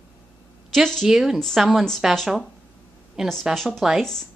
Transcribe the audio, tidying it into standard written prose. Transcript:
Just you and someone special in a special place.